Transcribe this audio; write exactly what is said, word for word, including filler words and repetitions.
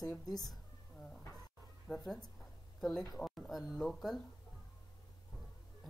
Save this uh, reference, click on a local.